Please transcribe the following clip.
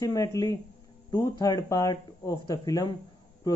Approximately 2/3 part of the film.